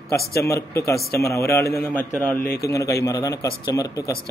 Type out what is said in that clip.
Customer to customer, ഒരാളിൽ നിന്ന് മറ്റൊരാളിലേക്ക് ഇങ്ങനെ കൈമാറുക, അതാണ് കസ്റ്റമർ ടു customer.